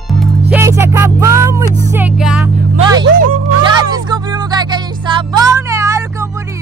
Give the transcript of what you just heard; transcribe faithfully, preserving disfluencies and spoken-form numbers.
Gente, acabamos de chegar. Mãe, já descobri o lugar que a gente tá. Balneário Camboriú.